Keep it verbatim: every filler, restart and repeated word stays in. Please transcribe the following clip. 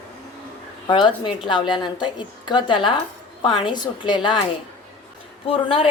हळद मीठ लावल्यानंतर इतकं त्याला पाणी सुटलेलं आहे. पूर्ण.